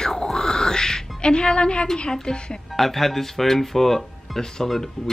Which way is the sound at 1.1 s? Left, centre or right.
Left.